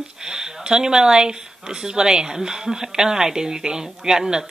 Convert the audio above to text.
I'm telling you my life. This is what I am. I'm not gonna hide anything. I got nothing.